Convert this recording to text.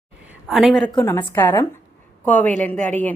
அனைவருக்கும் நமஸ்காரம். கோவையிலேருந்து அடியேன்.